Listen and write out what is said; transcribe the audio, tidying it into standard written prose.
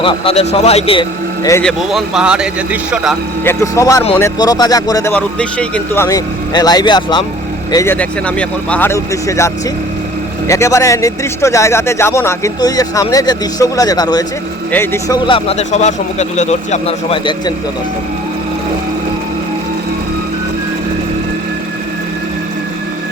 আপনাদের সবাইকে এই যে ভুবন পাহাড়ের যে দৃশ্যটা একটু সবার মনে তরতাজা করে দেওয়ার উদ্দেশ্যেই কিন্তু আমি লাইভে আসলাম। এই যে দেখছেন, আমি এখন পাহাড়ের উদ্দেশ্যে যাচ্ছি। একেবারে নির্দিষ্ট জায়গাতে যাব না, কিন্তু এই যে সামনে যে দৃশ্যগুলো যেটা রয়েছে, এই দৃশ্যগুলো আপনাদের সবার সম্মুখে তুলে ধরছি। আপনারা সবাই দেখছেন প্রিয় দর্শক।